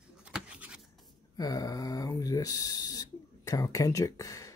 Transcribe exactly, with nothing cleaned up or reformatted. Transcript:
Uh, who's this? Kyle Kendrick.